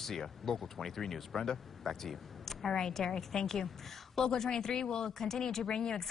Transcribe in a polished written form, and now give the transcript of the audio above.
Local 23 News. Brenda, back to you. All right, Derek, thank you. Local 23 will continue to bring you